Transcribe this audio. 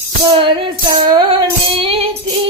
બરસાનેથી.